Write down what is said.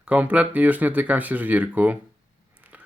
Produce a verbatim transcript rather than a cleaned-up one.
Kompletnie już nie tykam się żwirku.